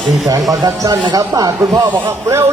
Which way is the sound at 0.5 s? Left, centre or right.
Right.